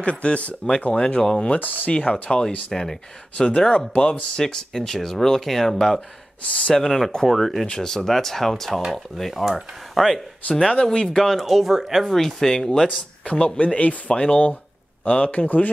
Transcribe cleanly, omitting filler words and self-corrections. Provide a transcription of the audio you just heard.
Look at this Michelangelo and let's see how tall he's standing. So they're above 6 inches. We're looking at about 7¼ inches. So that's how tall they are. All right, so now that we've gone over everything, let's come up with a final conclusion.